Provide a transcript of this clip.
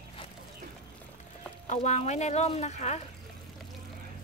เอาวางไว้ในร่มนะคะ